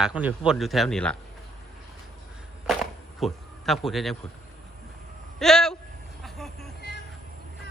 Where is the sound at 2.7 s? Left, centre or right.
Centre.